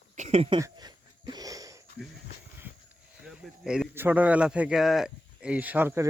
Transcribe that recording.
এই ছোটবেলা থেকে এই সরকারি।